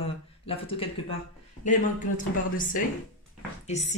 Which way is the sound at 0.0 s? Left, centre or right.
Centre.